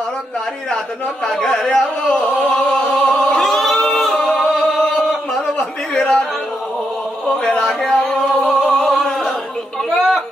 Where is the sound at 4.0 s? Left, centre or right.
Centre.